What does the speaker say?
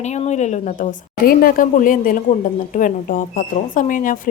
പണിയൊന്നുമില്ലല്ലോ ഇന്നത്തെ ദിവസം. കറി ഉണ്ടാക്കാൻ പുള്ളി എന്തെങ്കിലും കൊണ്ടുവന്നിട്ട് വേണം കേട്ടോ. അപ്പോൾ അത്രയും സമയം ഞാൻ ഫ്രീ.